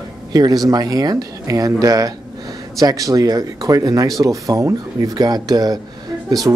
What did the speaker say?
Here it is in my hand, and it's actually quite a nice little phone. We've got this